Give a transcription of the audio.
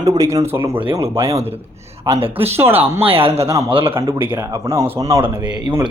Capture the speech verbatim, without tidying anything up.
கண்டுபிடிக்கணும்னு சொல்லும் பொழுதே உங்களுக்கு பயம் வந்துடுது. அந்த கிறிஷோட அம்மா யாருங்கிறத நான் முதல்ல கண்டுபிடிக்கிறேன் அப்படின்னு அவங்க சொன்ன உடனே இவங்களுக்கு.